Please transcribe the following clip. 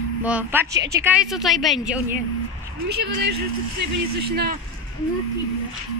Bo patrzcie, ciekawe, co tutaj będzie, o nie. Mi się wydaje, że tutaj będzie coś na kible.